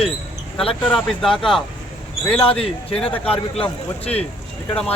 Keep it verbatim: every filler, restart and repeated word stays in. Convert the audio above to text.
Collector office దాకా వేలాది చేనేత కార్మికులం వచ్చి ఇక్కడ మా.